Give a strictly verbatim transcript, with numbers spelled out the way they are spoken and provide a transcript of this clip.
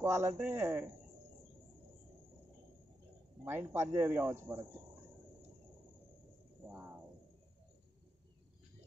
కోవాలంటే mind పనిచేయదు కావచ్చు మనకు. వావ్.